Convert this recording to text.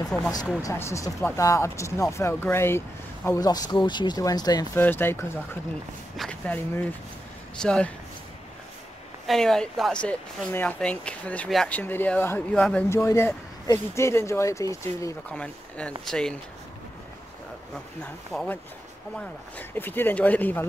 Before my school tests and stuff like that, I've just not felt great. I was off school Tuesday, Wednesday and Thursday because I could barely move. So anyway, that's it from me, I think, for this reaction video. I hope you have enjoyed it. If you did enjoy it, please do leave a comment and saying, well, no, what am I on about? If you did enjoy it, leave a